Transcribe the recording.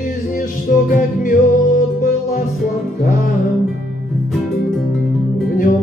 Жизни, что как мед была сладка, в нем.